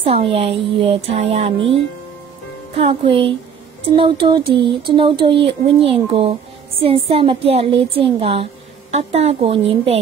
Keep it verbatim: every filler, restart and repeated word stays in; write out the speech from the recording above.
ဆောင်ရန်ရည်ရွယ်ထားရမည်။ခခွေးကျွန်ုပ်တို့သည်ကျွန်ုပ်တို့၏ဝိညာဉ်ကိုစဉ်ဆက်မပြတ်လေ့ကျင့်ကာအတ္တကိုငြင်းပယ်။